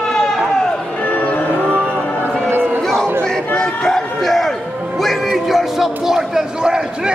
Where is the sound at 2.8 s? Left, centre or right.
Centre.